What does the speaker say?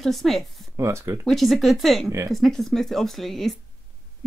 Smith. Well, that's good. Which is a good thing, because Nicola Smith obviously is